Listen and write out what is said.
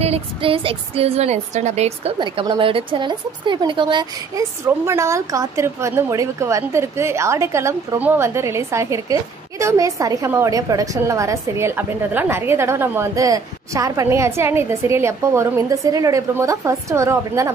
Express exclusive and instant அப்டேட்ஸ்க்கு மறக்காம நம்ம YouTube சேனலை சப்ஸ்கிரைப் பண்ணிக்கோங்க. எஸ், ரொம்ப நாள் காத்திருப்பு வந்து முடிவுக்கு வந்திருக்கு. ஆடுகளம் ப்ரோமோ வந்து ரிலீஸ் ஆகியிருக்கு. இதுவுமே சரிகமாவுடைய ப்ரொடக்ஷனில் வர சீரியல் அப்படின்றதெல்லாம் நிறைய தடவை நம்ம வந்து ஷேர் பண்ணியாச்சு. அண்ட் இந்த சீரியல் எப்போ வரும், இந்த சீரியலோடைய ப்ரோமோ தான் ஃபர்ஸ்ட் வரும் அப்படின்னு தான்.